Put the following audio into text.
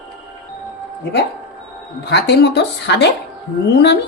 এবার ভাতের মতো স্বাদের নুন আমি।